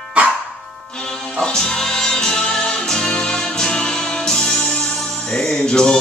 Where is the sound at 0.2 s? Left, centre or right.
Right.